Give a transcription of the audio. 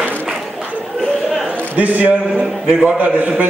This year we got a recipient.